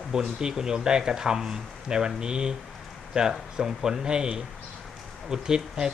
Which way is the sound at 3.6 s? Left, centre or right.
Centre.